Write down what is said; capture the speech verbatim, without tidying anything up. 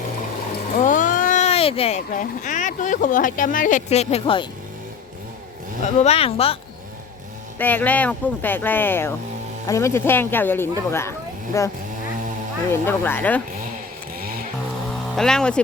โอ้ยแตกเลยอ้าตุ้ยเขาบอกให้จะมาเห็ดเล็บให้ข่อย บ่ว่างบ่ แตกแล้วมักปุ้งแตกแล้ว อันนี้มันจะแทงเจ้าอย่าหลินเด้อบักหล่ะเด้อ อย่าหลินเด้อบักหล่ะเด้อ กำลังว่าสิ